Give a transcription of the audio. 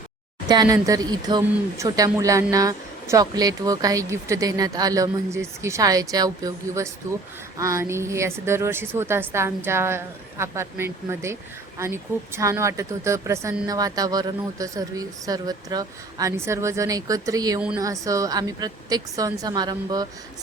त्यानंतर इथं छोट्या मुलांना चॉकलेट व काही गिफ्ट देण्यात आलं, म्हणजेच की शाळेच्या उपयोगी वस्तू. आणि हे असं दरवर्षीच होत असतं आमच्या अपार्टमेंटमध्ये आणि खूप छान वाटत होतं. प्रसन्न वातावरण होतं सर्वत्र आणि सर्वजण एकत्र येऊन असं आम्ही प्रत्येक सण समारंभ.